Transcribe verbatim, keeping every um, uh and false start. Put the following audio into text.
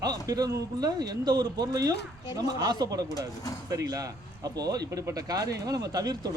பிறனுக்குள்ள எந்த ஒரு பொருளையும் நம்ம ஆசைப்படக்கூடாது, சரிங்களா? அப்போது இப்படிப்பட்ட காரியங்களை நம்ம தவிர்த்துடணும்.